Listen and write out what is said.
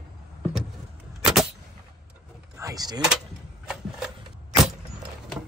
Nice, dude.